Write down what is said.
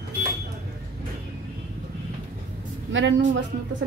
मेरा नू बस नू।